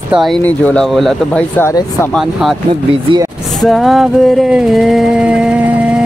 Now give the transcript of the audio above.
आई नहीं झोला वोला, तो भाई सारे सामान हाथ में बिजी है। सावरे।